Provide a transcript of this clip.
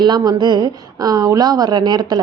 எல்லாம் வந்து உலா வர்ற நேரத்தில்.